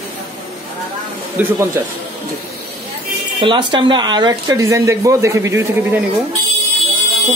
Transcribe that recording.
250। তো লাস্ট আমরা আরো একটা ডিজাইন দেখবো, দেখে ভিডিও থেকে বিদায় নিব।